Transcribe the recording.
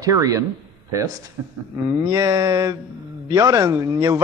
Test. Nie biorę, nie.